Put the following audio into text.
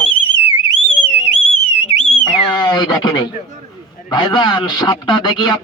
এই দেখেন, এই ভাইজান সাপটা দেখি।